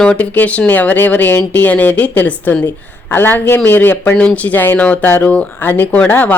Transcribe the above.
Notification ఎవరెవరు ఏంటి అనేది తెలుస్తుంది. అలాగే మీరు ఎప్పటి నుంచి జాయిన్ అవుతారు అని కూడా.